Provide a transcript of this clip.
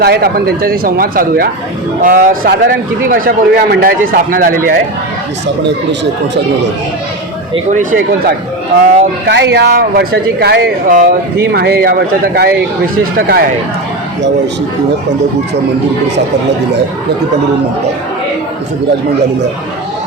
आहेत, आपण त्यांच्याशी संवाद साधूया. साधारण किती वर्षापूर्वी या मंडळाची स्थापना झालेली आहे? ही स्थापना 1959मध्ये झाली. 1959. काय या वर्षाची काय थीम आहे? या वर्षाचं काय एक विशिष्ट काय आहे? यावर्षी किंवा पंढरपूरचं मंदिर इकडे सातारला दिलं आहे, प्रति पंढरपूर म्हणतात, तिथं विराजमान झालेलं आहे.